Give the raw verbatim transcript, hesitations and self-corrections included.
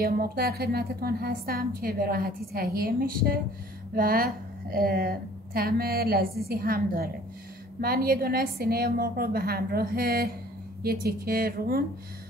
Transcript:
مرغ در خدمتتون هستم که به راحتی تهیه می‌شه و طعم لذیذی هم داره. من یه دونه سینه مرغ رو به همراه یه تیکه رون.